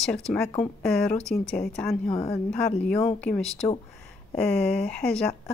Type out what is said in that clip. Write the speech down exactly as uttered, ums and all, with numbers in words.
شاركت معكم روتين تاعي تاع نهار اليوم. كيما شفتوا حاجة.